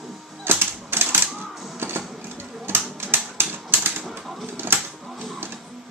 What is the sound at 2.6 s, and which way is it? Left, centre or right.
Typewriter, right.